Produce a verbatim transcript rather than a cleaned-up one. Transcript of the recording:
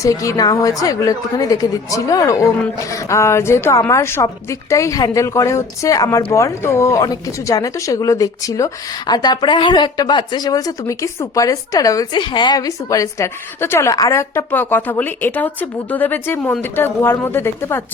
কি না হয়েছে এগুলো একটুখানি দেখে দিচ্ছিল। আর ও আর যেহেতু আমার সব দিকটাই হ্যান্ডেল করে হচ্ছে আমার বর, তো ও অনেক কিছু জানে, তো সেগুলো দেখছিল। আর তারপরে আরো একটা বাচ্চা এসে বলছে, তুমি কি সুপারস্টার? আমি বলছি হ্যাঁ, আমি সুপারস্টার। তো চলো আরো একটা কথা বলি। এটা হচ্ছে বুদ্ধদেবের যে মন্দিরটা গুহার মধ্যে দেখতে পাচ্ছ।